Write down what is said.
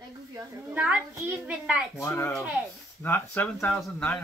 Not even that 2 One of heads. Not 7,900.